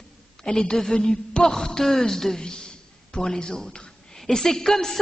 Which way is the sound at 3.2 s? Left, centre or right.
Centre.